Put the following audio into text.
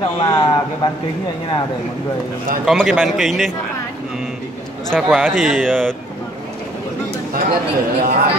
Trọng là cái bán kính này như nào để mọi người có một cái bán kính đi. Ừ. Xa quá thì.